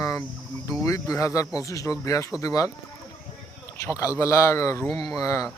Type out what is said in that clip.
2/2025 রোজ বৃহস্পতিবার সকালবেলা রুম।